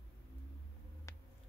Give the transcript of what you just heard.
(no speech)